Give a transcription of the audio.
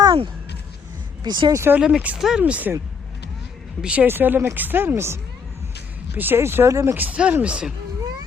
Bir şey söylemek ister misin? Bir şey söylemek ister misin? Bir şey söylemek ister misin?